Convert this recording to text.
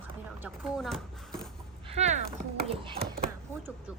ค่ะพี่น้อง จากพูเนาะ ห้าพูใหญ่ๆ ห้าพูจุกๆ